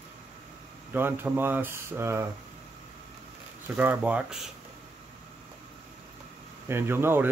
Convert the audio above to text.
Don Tomas cigar box. And you'll notice